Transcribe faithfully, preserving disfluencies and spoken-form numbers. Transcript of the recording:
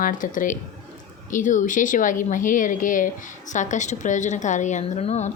ಮಾಡ್ತೈತ್ರಿ. ಇದು ವಿಶೇಷವಾಗಿ ಮಹಿಳೆಯರಿಗೆ ಸಾಕಷ್ಟು ಪ್ರಯೋಜನಕಾರಿ ಅಂದ್ರೂ.